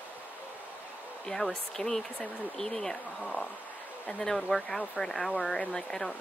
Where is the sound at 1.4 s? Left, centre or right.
Centre.